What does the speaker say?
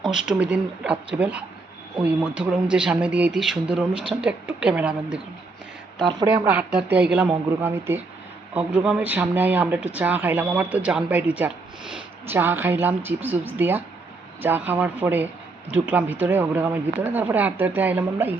অষ্টমী দিন রাত্রেবেলা ওই মধ্যগ্রাম যে সামনে দিয়ে এই সুন্দর অনুষ্ঠানটা একটু ক্যামেরাবন্দি করলাম। তারপরে আমরা হাঁটতে হাঁটতে আই গেলাম অগ্রগামীতে। অগ্রগামীর সামনে আই আমরা একটু চা খাইলাম। আমার তো জান বাই রিচার চা খাইলাম চিপস উপস দিয়া। চা খাওয়ার পরে ঢুকলাম ভিতরে, অগ্রগামীর ভিতরে। তারপরে হাঁটতে হাঁটতে আইলাম আমরা।